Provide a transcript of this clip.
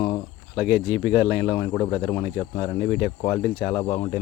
అలాగే జీపీ గారి లైన్లో అని కూడా బ్రదర్ మనకి చెప్తున్నారండి. వీటి యొక్క క్వాలిటీలు చాలా బాగుంటాయి.